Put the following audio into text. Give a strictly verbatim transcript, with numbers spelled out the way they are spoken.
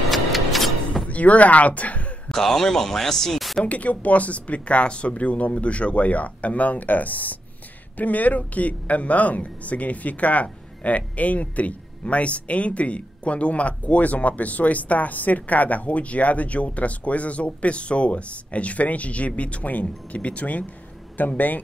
You're out. Calma, irmão, não é assim. Então o que que eu posso explicar sobre o nome do jogo aí, ó? Among Us. Primeiro que among significa é, entre, mas entre quando uma coisa, uma pessoa está cercada, rodeada de outras coisas ou pessoas. É diferente de between, que between também.